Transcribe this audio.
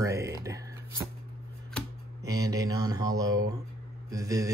Raid. And a non-holo Vivid.